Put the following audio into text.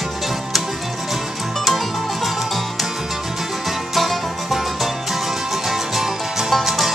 (no speech)